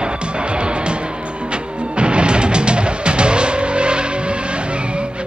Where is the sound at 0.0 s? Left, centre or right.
Right.